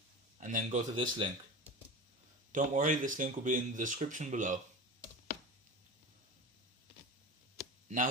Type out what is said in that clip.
And then go to this link. Don't worry, this link will be in the description below. Now